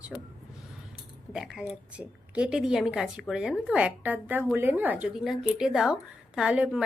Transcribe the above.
দেখা যাচ্ছে, কেটে দিই আমি কাঁচি করে, জানো তো, একটা আধটা হলে না, যদি না কেটে দাও তাহলে।